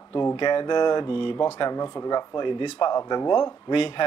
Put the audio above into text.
To gather the box camera photographer in this part of the world. We have